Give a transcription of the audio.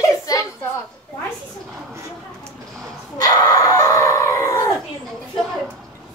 Why is he so tall?